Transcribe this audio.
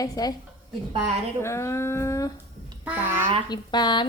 ใส่ กินปลาได้ลูก ปลา กินปลา.